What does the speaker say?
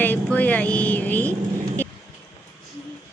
అయిపోయాయి ఇవి.